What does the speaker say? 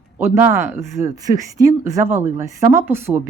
Одна з цих стін завалилась сама по собі.